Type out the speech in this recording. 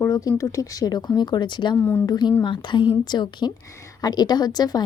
কিন্তু ঠিক সেরকমই করেছিলাম, মুন্ডুহীন, মাথাহীন, চোখহীন। আর এটা হচ্ছে।